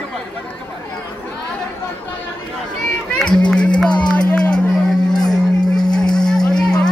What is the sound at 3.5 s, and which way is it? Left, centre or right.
Music, centre.